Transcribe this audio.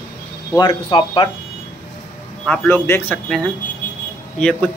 Workshop पर। आप लोग देख सकते हैं ये कुछ।